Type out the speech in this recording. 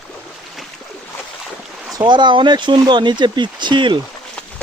ছড়া অনেক সুন্দর, নিচে পিচ্ছিল।